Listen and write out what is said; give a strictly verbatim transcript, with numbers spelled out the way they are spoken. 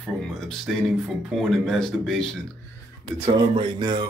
From abstaining from porn and masturbation. The time right now.